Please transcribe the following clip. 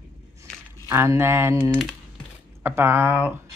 And then about